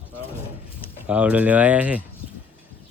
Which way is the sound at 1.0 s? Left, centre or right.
Centre.